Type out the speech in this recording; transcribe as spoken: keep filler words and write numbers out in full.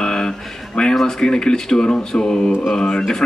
பயங்கரமாக ஸ்க்ரீனை கிழிச்சிட்டு வரும். So definite.